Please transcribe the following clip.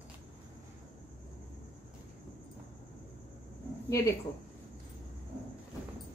ये देखो।